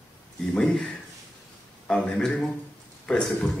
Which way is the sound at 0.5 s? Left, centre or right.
Centre.